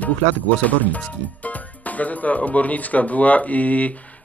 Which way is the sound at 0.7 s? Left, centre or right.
Left.